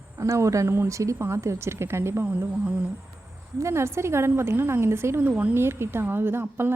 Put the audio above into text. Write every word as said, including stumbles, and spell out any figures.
ஆனால் ஒரு ரெண்டு மூணு செடி பார்த்து வச்சுருக்கேன், கண்டிப்பாக வந்து வாங்கணும். இந்த நர்சரி கார்டன் பார்த்திங்கன்னா நாங்கள் இந்த சைடு வந்து ஒன் இயர் கிட்ட ஆகுது. அப்போல்லாம்.